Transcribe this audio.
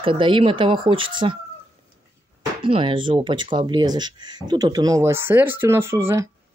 Когда им этого хочется. Ну, и жопочку облезешь. Тут вот новая шерсть у нас уже.